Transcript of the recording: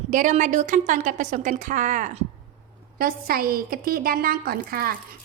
เดี๋ยวเรามาดูขั้นตอนการผสมกันค่ะ เราใส่กะทิด้านล่างก่อนค่ะ